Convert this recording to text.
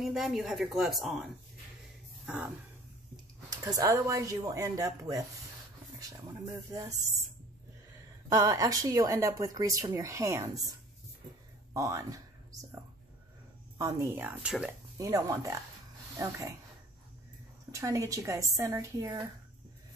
Them, you have your gloves on. Because otherwise you will end up with, actually I want to move this. Actually you'll end up with grease from your hands on, so on the trivet. You don't want that. Okay. I'm trying to get you guys centered here.